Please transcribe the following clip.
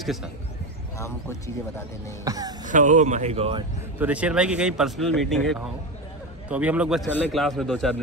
के साथ? हम कुछ चीज़ें बताते नहीं हैं। ओह my God. तो ऋषिन भाई की कहीं पर्सनल मीटिंग है। तो अभी हम लोग बस चल रहे हैं क्लास में 2-4 मिनट।